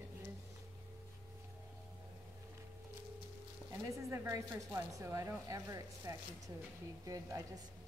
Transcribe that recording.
And this is the very first one, so I don't ever expect it to be good. I just